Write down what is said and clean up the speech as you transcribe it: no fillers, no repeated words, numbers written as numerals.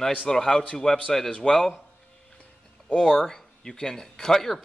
Nice little how-to website as well. Or you can cut your